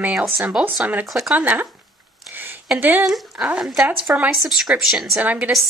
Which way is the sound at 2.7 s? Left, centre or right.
Right.